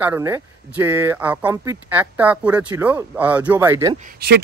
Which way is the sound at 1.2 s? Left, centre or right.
Right.